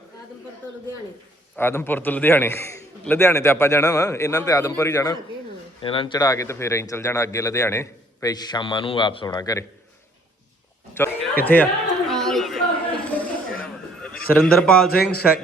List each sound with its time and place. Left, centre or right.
1.5 s speech: centre
10.9 s chatter: centre
13.1 s a sound: centre
14.4 s a man's voice: centre
14.8 s a man's voice: left